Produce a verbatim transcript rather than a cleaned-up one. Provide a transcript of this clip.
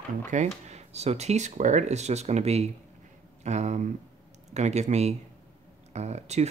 Okay, so t squared is just gonna be um, gonna give me uh, two.